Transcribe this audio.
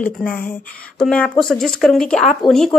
लिखना है। तो मैं आपको सजेस्ट करूंगी कि आप उन्हीं को।